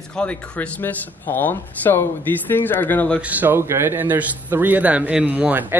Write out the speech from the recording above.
It's called a Christmas palm. So these things are going to look so good, and there's 3 of them in one. And